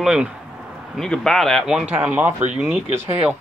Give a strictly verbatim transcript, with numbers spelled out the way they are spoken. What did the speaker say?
Balloon. And you could buy that one-time offer, unique as hell.